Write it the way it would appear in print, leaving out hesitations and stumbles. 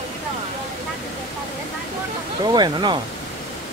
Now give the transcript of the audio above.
Estuvo bueno, ¿no?